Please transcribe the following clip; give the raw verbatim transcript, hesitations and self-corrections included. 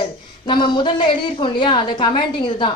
நம்ம முதல்ல எழுதியிருக்கோம் இல்லையா, அந்த கமாண்டிங் இதுதான்.